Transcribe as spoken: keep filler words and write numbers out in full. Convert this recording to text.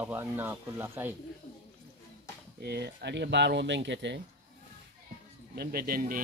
Anna kulla khair. E ali baro men kete men be dende.